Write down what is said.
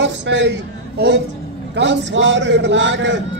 Bay und ganz klar überlegen.